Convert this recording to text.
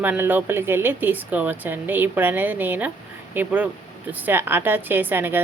మన లోపలికి వెళ్ళి తీసుకోవచ్చండి. ఇప్పుడు అనేది నేను ఇప్పుడు అటాచ్ చేశాను కదా.